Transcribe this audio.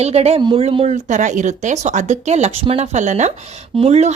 ಮೇಲ್ಗಡೆ ಮುಳ್ಳು ಮುಳ್ಳು ಥರ ಇರುತ್ತೆ. ಸೊ ಅದಕ್ಕೆ ಲಕ್ಷ್ಮಣ ಫಲನ ಮುಳ್ಳು.